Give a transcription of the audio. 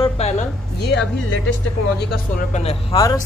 Panel, ये अभी latest technology का सोलर पैनल है। हर